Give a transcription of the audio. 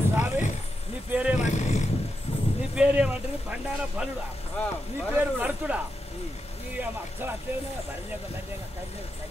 స్వామి, నీ పేరేమంటే? నీ పేరేమంటే? బండార బలుడా. నీ పేరు భరతుడా? నీ అచ్చలు అట్లే. బర్రె బర్రె.